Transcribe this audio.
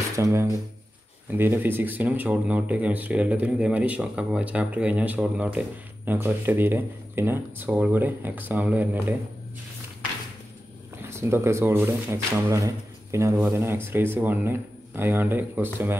Question bank എന്തെങ്കിലും ഫിസിക്സിനും short note, chemistry എല്ലാത്തിനും ഇതേമാതിരി ചാപ്റ്റർ കഴിഞ്ഞാൽ ഷോർട്ട് നോട്ട് ഞങ്ങൾക്ക് ഒറ്റ തീരെ. പിന്നെ സോൾവ്ഡ് എക്സാമ്പിൾ വരുന്നുണ്ട്. ഇതൊക്കെ സോൾവ്ഡ് എക്സാമ്പിളാണ്. പിന്നെ അതുപോലെ തന്നെ എക്സസൈസ് 1 അയാണ്ട് ക്വസ്റ്റ്യൻ ബാങ്ക്.